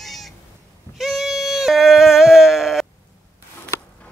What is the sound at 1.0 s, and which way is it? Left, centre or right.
Bleat, centre.